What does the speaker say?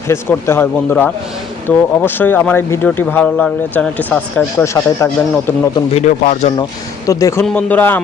Face করতে হয় বন্ধুরা। তো অবশ্যই আমার এই ভিডিওটি ভালো লাগলে চ্যানেলটি সাবস্ক্রাইব করে সাথেই থাকবেন নতুন নতুন ভিডিও পাওয়ার জন্য। তো দেখুন বন্ধুরা।